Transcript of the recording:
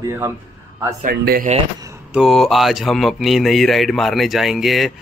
अभी हम आज संडे है तो आज हम अपनी नई राइड मारने जाएंगे।